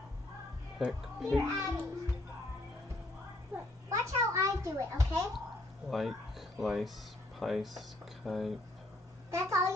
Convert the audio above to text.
Peck, pick. Watch how I do it, okay? Like, lice, pice, kipe. That's all.